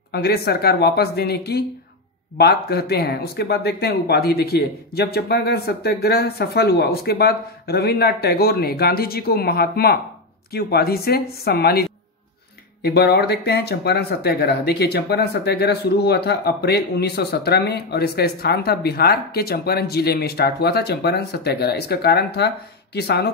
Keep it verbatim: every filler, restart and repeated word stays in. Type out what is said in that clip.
अंग्रेज सरकार वापस देने की बात कहते हैं। उसके बाद देखते हैं उपाधि। देखिए, जब चंपारण सत्याग्रह सफल हुआ उसके बाद रविन्द्रनाथ टैगोर ने गांधी जी को महात्मा की उपाधि से सम्मानित। एक बार और देखते हैं चंपारण सत्याग्रह। देखिए, चंपारण सत्याग्रह शुरू हुआ था अप्रैल उन्नीस सौ सत्रह में और इसका स्थान था बिहार के चंपारण जिले में स्टार्ट हुआ था चंपारण सत्याग्रह। इसका कारण था किसानों।